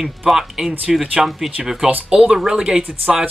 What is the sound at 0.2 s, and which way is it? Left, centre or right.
Speech, centre.